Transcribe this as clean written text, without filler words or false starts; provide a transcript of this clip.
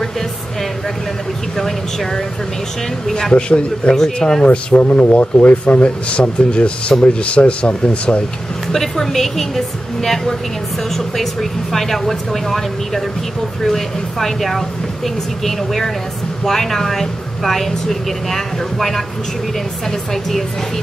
This and recommend that we keep going and share our information. We have Especially every time I swear I'm going to walk away from it, somebody just says something, it's like... But if we're making this networking and social place where you can find out what's going on and meet other people through it and find out things, you gain awareness, why not buy into it and get an ad? Or why not contribute and send us ideas and feedback?